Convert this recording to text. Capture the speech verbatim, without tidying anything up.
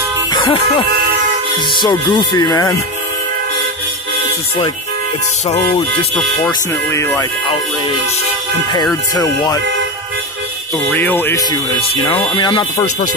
This is so goofy, man. It's just like, it's so disproportionately like outraged compared to what the real issue is, you know? I mean, I'm not the first person.